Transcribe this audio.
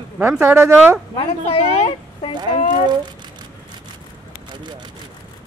Ma'am side आ जाओ। Madam side centre.